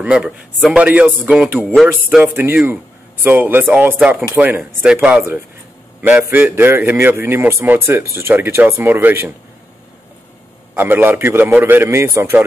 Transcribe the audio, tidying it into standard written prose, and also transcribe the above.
Remember, somebody else is going through worse stuff than you, so let's all stop complaining. Stay positive. MadFit, Derek, hit me up if you need some more tips. Just try to get y'all some motivation. I met a lot of people that motivated me, so I'm trying to